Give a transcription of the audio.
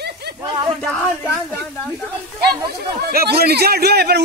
পুরো নিচে।